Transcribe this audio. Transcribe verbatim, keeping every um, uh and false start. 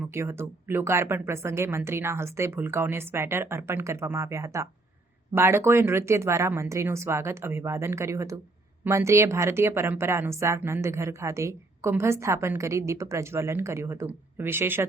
મૂક્યો હતો. લોકાર્પણ પ્રસંગે મંત્રીના હસ્તે ભૂલકાઓને સ્વેટર અર્પણ કરવામાં આવ્યા હતા. બાળકોએ નૃત્ય દ્વારા મંત્રીનું સ્વાગત અભિવાદન કર્યું હતું. મંત્રીએ ભારતીય પરંપરા અનુસાર નંદઘર ખાતે કુંભ સ્થાપન કરી દીપ પ્રજ્વલન કર્યું હતું. વિશેષ.